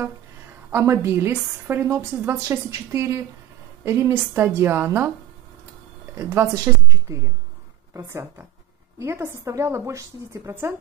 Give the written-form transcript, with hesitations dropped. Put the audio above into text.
Амабилис фаленопсис 26,4%, Ремистадиана 26,4%. И это составляло больше 60%